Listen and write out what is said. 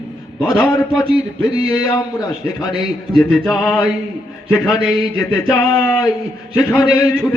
বাধার প্রাচীর পেরিয়ে আমরা সেখানেই যেতে চাই, সেখানেই যেতে চাই, সেখানেই ছুটে।